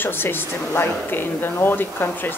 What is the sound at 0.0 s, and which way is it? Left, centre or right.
Speech, left.